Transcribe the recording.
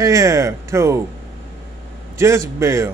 Ahab told Jezebel.